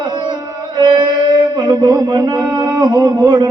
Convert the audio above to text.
એ બલગો મના હો બોડ.